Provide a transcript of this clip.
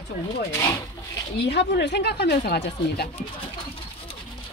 온 거예요. 이 화분을 생각하면서 가졌습니다.